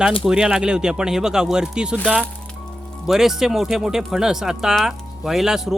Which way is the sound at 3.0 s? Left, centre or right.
Centre.